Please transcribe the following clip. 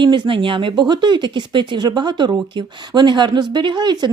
Знаннями, бо готую такі спеції вже багато років. Вони гарно зберігаються.